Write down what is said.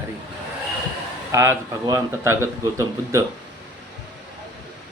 आज भगवान तथागत गौतम बुद्ध.